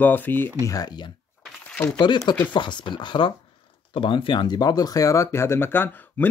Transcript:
إضافي نهائيا، أو طريقة الفحص بالأحرى. طبعا في عندي بعض الخيارات بهذا المكان. ومن.